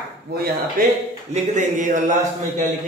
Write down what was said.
वो यहाँ पे लिख देंगे। और लास्ट में क्या लिखेंगे?